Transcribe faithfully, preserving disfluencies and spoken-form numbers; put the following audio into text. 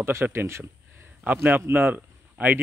হতাশা, টেনশন। আপনি আপনার আইডিয়া।